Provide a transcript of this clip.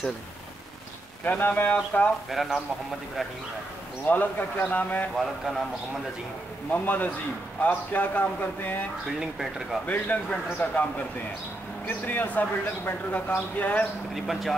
क्या नाम है आपका? मेरा नाम मोहम्मद इब्राहिम है। वालिद का क्या नाम है? वालिद का नाम मोहम्मद अजीम। मोहम्मद अजीम। आप क्या काम करते हैं? बिल्डिंग पेंटर का। बिल्डिंग पेंटर का काम करते हैं। कितनी अरसा बिल्डिंग पेंटर का काम किया है? तकरीबन 4।